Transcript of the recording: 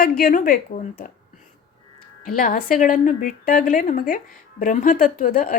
ವೈರಾಗ್ಯನೂ ಬೇಕು ಅಂತ. ಎಲ್ಲ ಆಸೆಗಳನ್ನು ಬಿಟ್ಟಾಗಲೇ ನಮಗೆ ಬ್ರಹ್ಮತತ್ವದ.